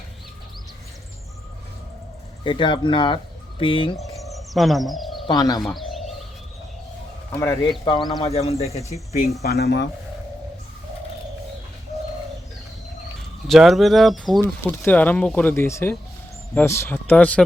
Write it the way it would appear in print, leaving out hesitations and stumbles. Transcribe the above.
এটা আপনার pink Panama. Panama. আমরা রেড পানামা যেমন দেখেছি, pink Panama. Gerbera ফুল ফুটতে আরম্ভ করে দিয়েছে, আর তার সাথে।